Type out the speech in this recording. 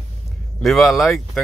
Leave a like.